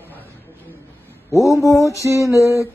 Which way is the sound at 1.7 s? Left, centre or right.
Left.